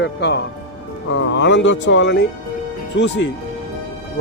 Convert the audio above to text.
యొక్క ఆనందోత్సవాలని చూసి.